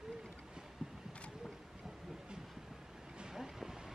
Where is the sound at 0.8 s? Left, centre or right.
Centre.